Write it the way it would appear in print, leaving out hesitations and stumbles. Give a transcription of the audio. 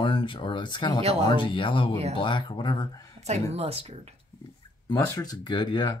Orange, or it's kind of like an orangey yellow and black or whatever. It's like mustard. Mustard's good, yeah.